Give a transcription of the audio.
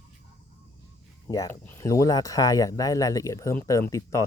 อยากรู้ราคาอยากได้รายละเอียดเพิ่มเติมติดต่อ